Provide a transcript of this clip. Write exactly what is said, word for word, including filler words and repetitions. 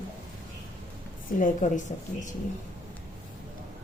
સિલાઈ કરી શકીએ છીએ.